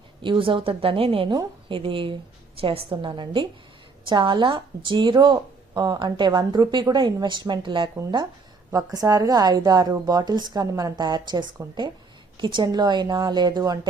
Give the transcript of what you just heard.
Use అవుతుందనే నేను ఇది చేస్తున్నానండి. చాలా జీరో అంటే 1 రూపీ కూడా ఇన్వెస్ట్మెంట్ లేకుండా ఒక్కసారిగా 5-6 బాటిల్స్ కానీ మనం తయారు చేసుకుంటే కిచెన్లో అయినా లేదు అంటే.